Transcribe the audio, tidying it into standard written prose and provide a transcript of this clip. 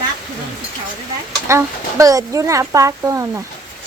เอาเปิดอยู่หน้าปากตัวนั้นน่ะ.